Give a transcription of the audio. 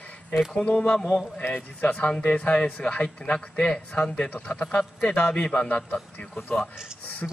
この馬も、実はサンデーサイエンスが入ってなくて、サンデーと戦ってダービー馬になったっていうことはすご